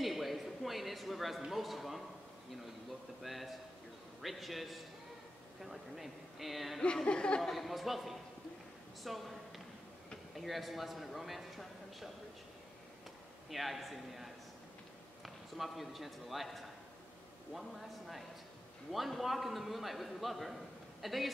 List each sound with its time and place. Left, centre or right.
0.0 s a sound: centre
1.5 s a man's voice: centre
3.2 s a man's voice: centre
7.1 s speech: left
7.4 s a man's voice: centre
13.5 s a man's voice: centre